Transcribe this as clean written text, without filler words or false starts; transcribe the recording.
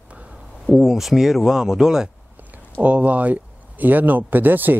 U ovom smjeru vamo dole, jedno 50